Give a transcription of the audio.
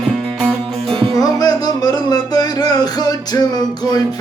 Ahmet Mırla dayra xalçını koy.